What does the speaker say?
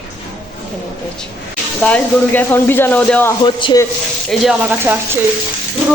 এখানে গাইস, গরুকে এখন বীজাণু দেওয়া হচ্ছে। এই যে আমার কাছে আসছে।